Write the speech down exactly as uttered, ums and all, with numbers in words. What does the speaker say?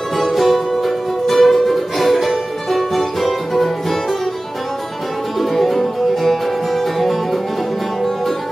(no speech)